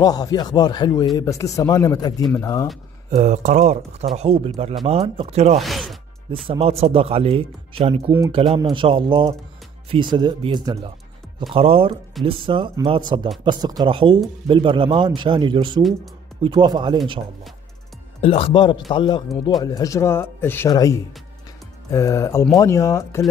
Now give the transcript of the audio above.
صراحة في أخبار حلوة بس لسه ما متأكدين منها. قرار اقترحوه بالبرلمان، اقتراح لسه ما تصدق عليه، مشان يكون كلامنا إن شاء الله في صدق بإذن الله. القرار لسه ما تصدق، بس اقترحوه بالبرلمان مشان يدرسوه ويتوافق عليه إن شاء الله. الأخبار بتتعلق بموضوع الهجرة الشرعية. ألمانيا كلفت.